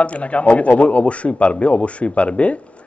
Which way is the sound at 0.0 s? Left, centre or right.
Left.